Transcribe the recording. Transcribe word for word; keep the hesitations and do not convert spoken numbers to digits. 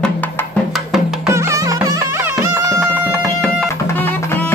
(no speech)